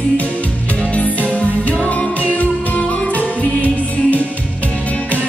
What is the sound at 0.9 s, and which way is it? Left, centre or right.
Music, left.